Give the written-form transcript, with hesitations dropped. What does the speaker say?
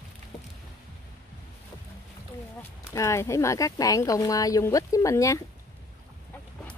Rồi, hãy mời các bạn cùng dùng quýt với mình nha.